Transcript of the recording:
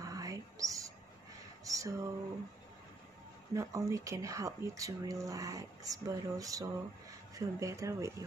Vibes. So not only can help you to relax, but also feel better with your